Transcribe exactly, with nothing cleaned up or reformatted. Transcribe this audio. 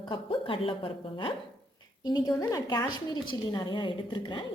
Cup கடலைப்பருப்புங்க. இன்றைக்கி வந்து நான் காஷ்மீரி சில்லி நிறையா எடுத்துருக்கிறேன்.